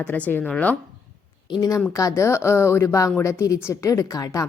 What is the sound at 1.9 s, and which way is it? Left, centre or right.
Speech, left.